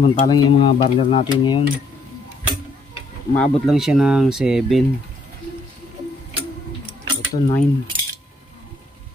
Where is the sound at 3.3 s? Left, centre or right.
Centre.